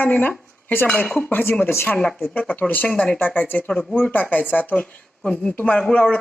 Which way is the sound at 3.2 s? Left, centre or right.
Left.